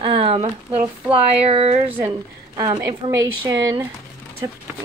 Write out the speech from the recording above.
Little flyers and information to,